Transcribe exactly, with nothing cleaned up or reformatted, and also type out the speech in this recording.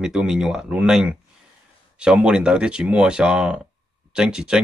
Mi tu mi nhua luôn nên xó mua lên tới thì chỉ mua xó tranh chỉ tranh.